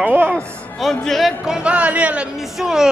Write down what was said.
Wars. On dirait qu'on va aller à la mission.